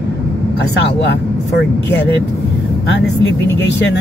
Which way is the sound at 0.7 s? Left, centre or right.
Left.